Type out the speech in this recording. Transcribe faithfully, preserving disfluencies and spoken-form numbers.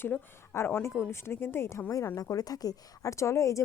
ছিল। আর অনেক অনুষ্ঠানে কিন্তু এই ঠাম্মাই রান্না করে থাকে। আর চলো এই যে।